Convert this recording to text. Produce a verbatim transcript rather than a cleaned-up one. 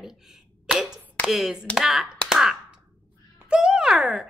It is not hot. Four.